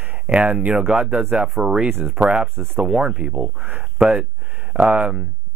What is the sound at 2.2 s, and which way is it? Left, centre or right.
Speech, centre.